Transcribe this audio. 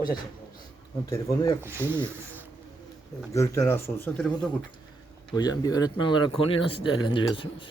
Oğlum telefonu yak, şeyini yakıyorsun. Görüntüden rahatsız olursan telefondan kurtul. Hocam bir öğretmen olarak konuyu nasıl değerlendiriyorsunuz?